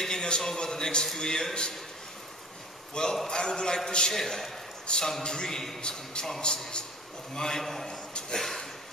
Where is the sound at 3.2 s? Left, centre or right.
Left.